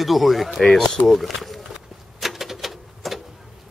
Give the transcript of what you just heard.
Do Rui. É isso. Nosso Oga.